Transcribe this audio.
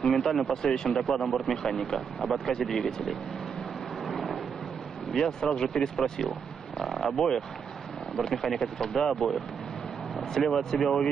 Моментально последующим докладом бортмеханика об отказе двигателей. Я сразу же переспросил. Обоих? Бортмеханик ответил: да, обоих. Слева от себя увидел.